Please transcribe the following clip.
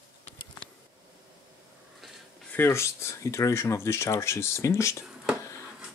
First iteration of discharge is finished.